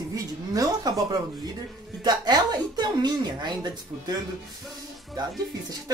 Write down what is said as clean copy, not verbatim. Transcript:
Vídeo não acabou a prova do líder e tá ela e Thelminha ainda disputando. Tá difícil, acho que.